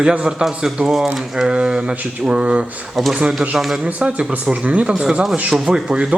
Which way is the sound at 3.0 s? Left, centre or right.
Centre.